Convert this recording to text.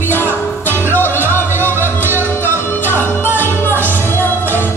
Los labios despiertan, las palmas se abren.